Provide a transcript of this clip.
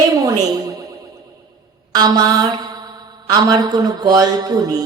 প্রেমও নেই, আমার কোনো গল্প নেই।